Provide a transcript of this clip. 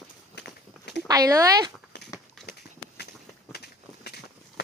ไปเลย